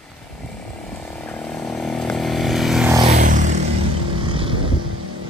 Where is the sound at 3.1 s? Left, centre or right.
Right.